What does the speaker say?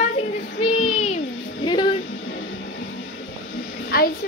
The stream, dude. I